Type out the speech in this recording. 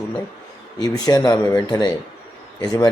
ఉన్నాయి. ఈ విషయాన్ని ఆమె వెంటనే యజమాని.